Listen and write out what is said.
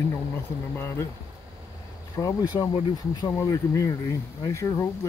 Know nothing about it. It's probably somebody from some other community. I sure hope